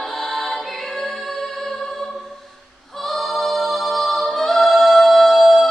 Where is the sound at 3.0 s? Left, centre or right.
Centre.